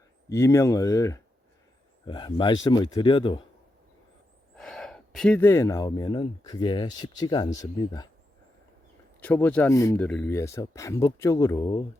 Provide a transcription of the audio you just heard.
이명을 말씀을 드려도 필드에 나오면은 그게 쉽지가 않습니다. 초보자님들을 위해서 반복적으로.